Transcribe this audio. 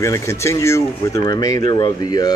We're going to continue with the remainder of the